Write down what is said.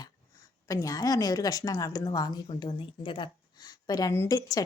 അപ്പം ഞാൻ പറഞ്ഞു ഒരു കഷ്ണം അവിടുന്ന് വാങ്ങിക്കൊണ്ടുവന്ന് എന്റെ അപ്പം രണ്ട്.